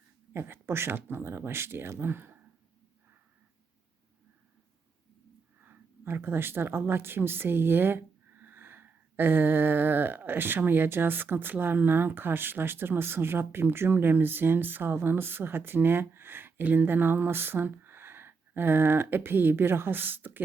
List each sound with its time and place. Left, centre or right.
0.3 s speech: right
5.6 s speech: right